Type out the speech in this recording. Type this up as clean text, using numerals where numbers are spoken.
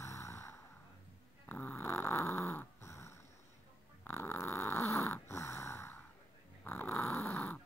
(no speech)